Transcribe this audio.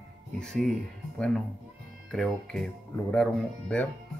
Y sí, bueno, creo que lograron ver.